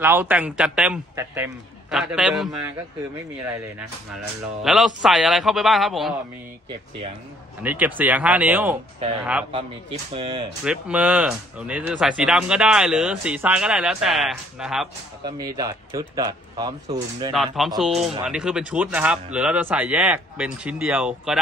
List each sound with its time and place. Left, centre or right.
0.0 s speech: centre
4.6 s speech: centre
7.6 s speech: centre
9.5 s speech: centre
10.6 s speech: centre
15.2 s speech: centre
17.3 s speech: centre